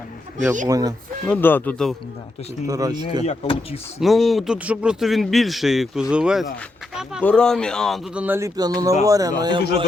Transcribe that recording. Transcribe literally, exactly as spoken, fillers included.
Я понял. Ну да, тут. Да, то есть Півторачка. Не як аутіс. Ну тут що просто він більший кузовець. Да. По рамі, а, тут наліплено, наварено, я Да, да, тут уже.